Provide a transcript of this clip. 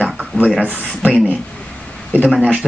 Так вираз спини. І до мене аж.